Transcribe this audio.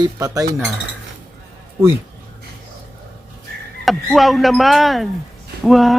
Patay na. Uy. Wow naman! Wow!